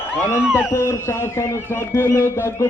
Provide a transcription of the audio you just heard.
అనంతపూర్ శాసన సభ్యులు దగ్గు.